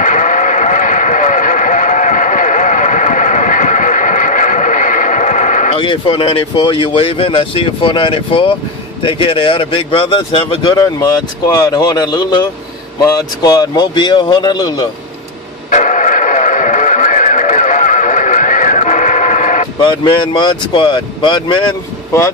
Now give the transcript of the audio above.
Okay, 494, you waving. I see you, 494. Take care of the other big brothers. Have a good one. Mod Squad, Honolulu. Mod Squad, Mobile, Honolulu. Budman, Mod Squad. Budman, Mod.